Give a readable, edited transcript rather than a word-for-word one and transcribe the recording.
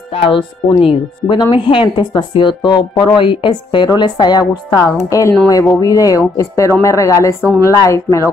Estados Unidos. Bueno, mi gente, esto ha sido todo por hoy. Espero les haya gustado el nuevo video. Espero me regales un like, me lo